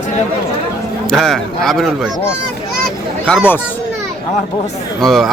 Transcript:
হ্যাঁ, আমিরুল ভাই। কার বস? আমার বস। ও।